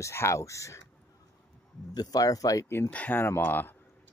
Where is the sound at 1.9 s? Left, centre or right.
Left.